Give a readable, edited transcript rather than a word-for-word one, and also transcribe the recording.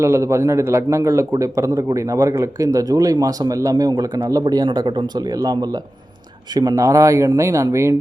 அல்லது 18 லக்னங்களில் கூடிய பிறந்திருக்கக்கூடிய நபர்களுக்கு இந்த ஜூலை மாதம் எல்லாமே உங்களுக்கு நல்லபடியாக நடக்கட்டும்னு சொல்லி எல்லாம் வல்ல ஸ்ரீமன் நாராயணனை நான் வேண்டி.